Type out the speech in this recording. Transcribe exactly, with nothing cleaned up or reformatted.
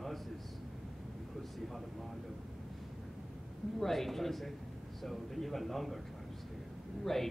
Analysis, you could see how the model. Right. So the even longer time scale. Right.